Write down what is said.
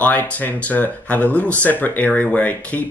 I tend to have a little separate area where I keep